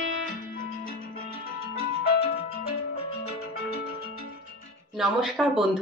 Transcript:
নমস্কার বন্ধু।